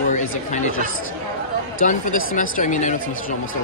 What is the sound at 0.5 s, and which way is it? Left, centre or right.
Speech, left.